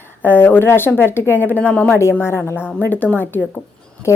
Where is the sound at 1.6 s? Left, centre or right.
Left.